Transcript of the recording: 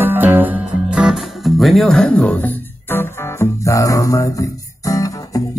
When your hand was down on my dick.